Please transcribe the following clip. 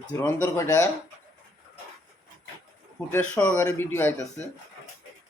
ধুরন্ধর কয়টা ফুটেজ সহকারে ভিডিও আইতাছে।